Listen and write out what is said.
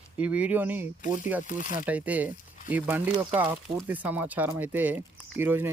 ఈ వీడియోని పూర్తిగా చూసినట్టయితే ఈ బండి యొక్క పూర్తి సమాచారం అయితే ఈరోజు.